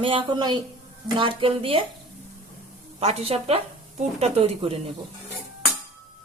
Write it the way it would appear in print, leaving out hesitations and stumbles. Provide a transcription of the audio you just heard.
আমি এখন ওই নারকেল দিয়ে পাটিসাপটা পুরটা তৈরি করে নেব।